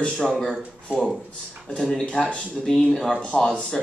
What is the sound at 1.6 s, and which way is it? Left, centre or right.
Speech, centre.